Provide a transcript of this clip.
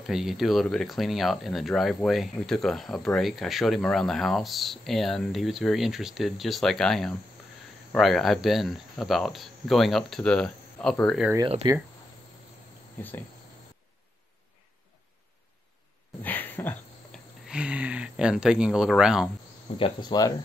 You do a little bit of cleaning out in the driveway. We took a break. I showed him around the house, and he was very interested, just like I am, or I've been, about going up to the upper area up here. You see. And taking a look around. We got this ladder.